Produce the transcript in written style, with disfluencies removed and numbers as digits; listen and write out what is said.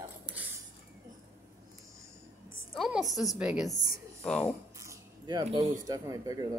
It's almost as big as Bo. Yeah, Bo was definitely bigger though.